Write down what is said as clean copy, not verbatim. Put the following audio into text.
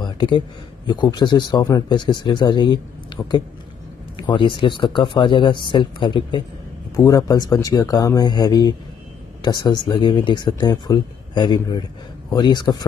ठीक है। ये खूबसूरत सी सॉफ्ट नेट पे इसकी स्लीव्स आ जाएगी, ओके। और ये स्लीव्स का कफ आ जाएगा सिल्क फैब्रिक पे, पूरा पल्स पंची का काम है, हैवी टसल्स लगे हुए देख सकते हैं, full heavy embroidery. और ये इसका।